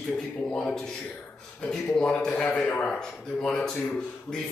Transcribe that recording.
And people wanted to share, and people wanted to have interaction. They wanted to leave.